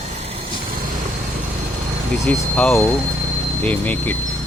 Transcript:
This is how they make it.